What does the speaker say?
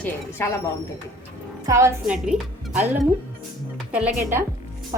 చేయండి, చాలా బాగుంటుంది. కావాల్సినటివి అల్లము, తెల్లగడ్డ,